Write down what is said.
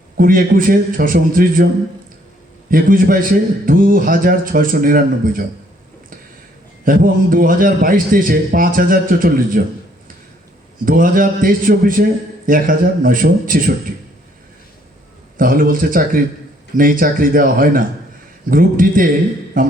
20-21-এ 629 জন, 21-22-এ 2699 জন এবং 2022-23-এ 5044 জন, 2023-24-এ 1966। তাহলে বলছে চাকরি নেই, চাকরি দেওয়া হয় না। গ্রুপ ডিতে।